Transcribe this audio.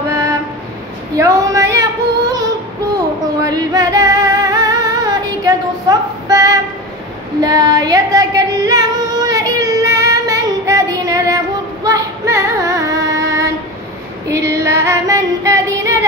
يوم يقوم الروح والملائكة صفا لا يتكلمون إلا من أذن له الرحمن.